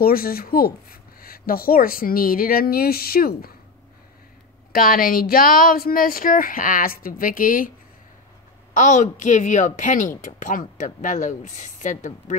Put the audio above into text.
Horse's hoof. The horse needed a new shoe. "Got any jobs, mister?" asked Vicky. "I'll give you a penny to pump the bellows," said the